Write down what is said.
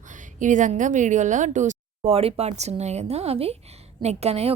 ఈ విధంగా వీడియోలో 2 బాడీ పార్ట్స్ ఉన్నాయి కదా, అవి నెక్ అనేది.